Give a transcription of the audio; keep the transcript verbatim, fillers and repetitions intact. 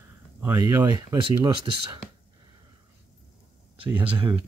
Ai ai, vesi lastissa. Siihen se hyytyy.